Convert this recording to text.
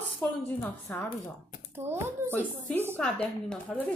Foram dinossauros, ó. Todos Foi 5 cadernos de dinossauros.